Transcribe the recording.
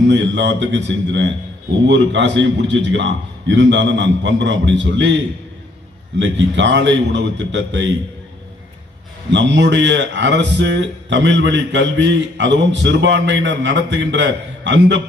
எல்லாத்துக்கும் செஞ்சுறேன், ஒவ்வொரு காசையும் பிடிச்சி வச்சுக்கிறான், இருந்தாலும் நான் பண்றேன் அப்படின்னு சொல்லி இன்னைக்கு காலை உணவு திட்டத்தை நம்முடைய அரசு தமிழ் வழி கல்வி, அதுவும் சிறுபான்மையினர் நடத்துகின்ற அந்த